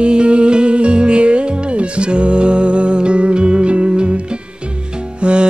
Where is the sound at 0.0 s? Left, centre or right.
Right.